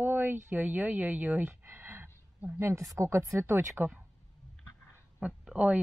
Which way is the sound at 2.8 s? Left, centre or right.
Right.